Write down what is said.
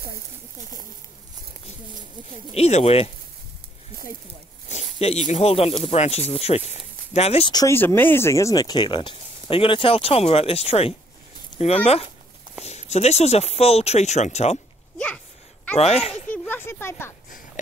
Either way. Yeah, you can hold on to the branches of the tree. Now, this tree's amazing, isn't it, Caitlin? Are you going to tell Tom about this tree? Remember? So this was a full tree trunk, Tom. Yes. And right? It's been rotted by bugs.